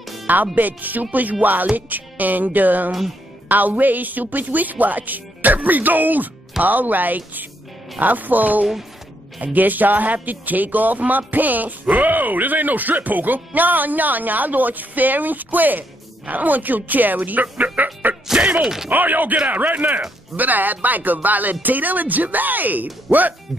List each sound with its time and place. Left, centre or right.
0.3 s speech: right
18.4 s speech: right
18.9 s speech: right